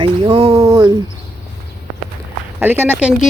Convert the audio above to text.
Ayun. Halika na, Kenji.